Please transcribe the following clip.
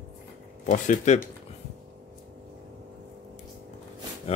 Positif.